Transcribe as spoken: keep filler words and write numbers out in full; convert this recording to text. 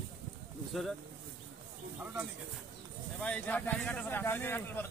ভাই।